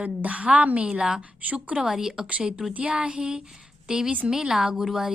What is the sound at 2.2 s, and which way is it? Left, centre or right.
A woman's voice, right.